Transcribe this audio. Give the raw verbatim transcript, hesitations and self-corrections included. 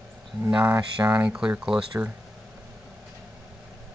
It's a nice, shiny, clear cluster.